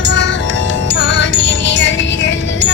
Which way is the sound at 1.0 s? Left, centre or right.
Left.